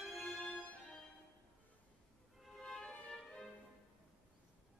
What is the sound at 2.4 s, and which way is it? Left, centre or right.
Music, centre.